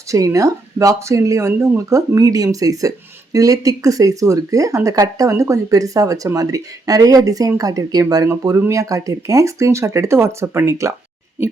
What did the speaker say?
Chain. Box செயின்லேயே வந்து உங்களுக்கு medium size, இதுலேயே திக்கு சைஸும் இருக்குது. அந்த கட்டை வந்து கொஞ்சம் பெருசாக வச்ச மாதிரி நிறைய டிசைன் காட்டியிருக்கேன் பாருங்கள், பொறுமையாக காட்டியிருக்கேன். ஸ்க்ரீன்ஷாட் எடுத்து வாட்ஸ்அப் பண்ணிக்கலாம்.